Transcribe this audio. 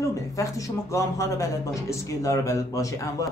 معلومه وقتی شما گام ها رو بلد باشی، scale ها رو بلد باشی، انواع.